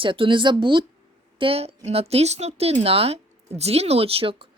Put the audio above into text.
То не забудьте натиснути на дзвіночок.